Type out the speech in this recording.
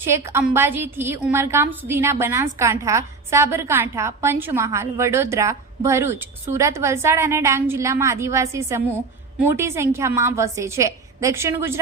છેક અંબાજીથી ઉમરગામ સુધીના બનાસકાંઠા, સાબરકાંઠા, પંચમહાલ, વડોદરા, ભરૂચ, સુરત, વલસાડ અને ડાંગ જિલ્લામાં આદિવાસી સમૂહ મોટી સંખ્યામાં વસે છે. દક્ષિણ ગુજરાત.